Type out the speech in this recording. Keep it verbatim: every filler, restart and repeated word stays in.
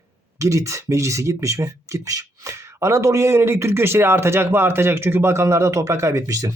Girit Meclisi gitmiş mi? Gitmiş. Anadolu'ya yönelik Türk göçleri artacak mı? Artacak. Çünkü Balkanlarda toprak kaybetmiştin.